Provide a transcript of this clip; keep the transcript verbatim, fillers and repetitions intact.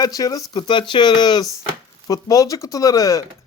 Açıyoruz, kutu açıyoruz. Futbolcu kutuları.